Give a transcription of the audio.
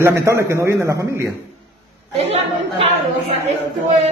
Es lamentable que no viene la familia. Es lamentable, o sea, esto.